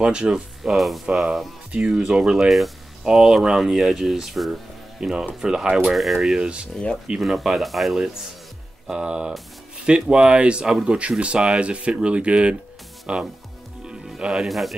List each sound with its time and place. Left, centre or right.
0.0 s speech: centre
0.7 s speech: centre
1.9 s speech: centre
6.4 s speech: right
7.2 s speech: centre
8.8 s speech: centre
14.0 s music: centre
14.5 s speech: centre